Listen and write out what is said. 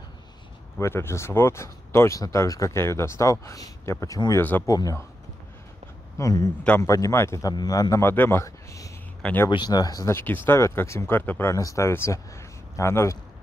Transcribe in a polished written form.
В этот же слот, точно так же, как я ее достал. Я почему ее запомнил? Ну, там, понимаете, там на модемах они обычно значки ставят, как сим-карта правильно ставится. А оно.